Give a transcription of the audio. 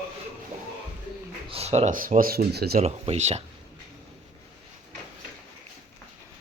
સરસ વસૂલ છે. ચલો પૈસા.